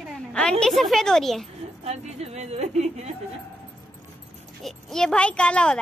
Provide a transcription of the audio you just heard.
Aunty सफेद हो रही है। आंटी सफेद हो रही है। ये भाई काला हो रहा है।